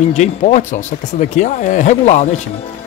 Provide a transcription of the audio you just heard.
De imports, ó, só que essa daqui é regular, né, time?